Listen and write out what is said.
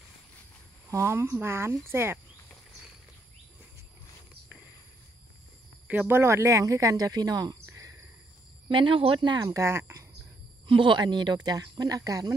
หอมหวานแซ่บ เกือบบ่รอดแล้งคือกันจ้ะพี่น้อง แม่นเฮาหดน้ำกะบ่อันนี้ดอกจ้ะ มันอากาศมัน